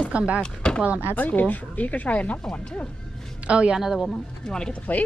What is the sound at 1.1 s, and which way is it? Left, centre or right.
Speech, left.